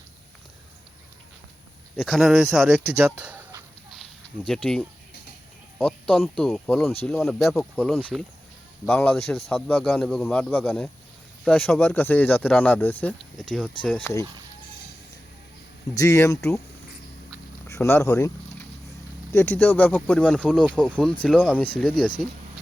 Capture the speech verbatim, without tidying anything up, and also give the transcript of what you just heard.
এখানে রয়েছে আরও একটি জাত, যেটি অত্যন্ত ফলনশীল, মানে ব্যাপক ফলনশীল। বাংলাদেশের ছাদ বাগান এবং মাঠ বাগানে প্রায় সবার কাছে এই জাতের আনার রয়েছে। এটি হচ্ছে সেই জিএম টু সোনার হরিণ। তো এটিতেও ব্যাপক পরিমাণ ফুল ও ফুল ছিল, আমি ছিঁড়ে দিয়েছি।